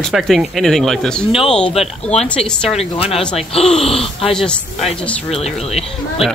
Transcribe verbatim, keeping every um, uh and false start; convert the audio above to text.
Expecting anything like this? No, but once it started going, I was like, I just, I just really, really, like,